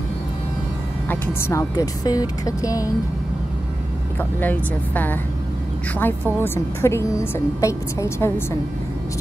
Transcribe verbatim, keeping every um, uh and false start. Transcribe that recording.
I can smell good food cooking. We've got loads of uh, trifles and puddings and baked potatoes and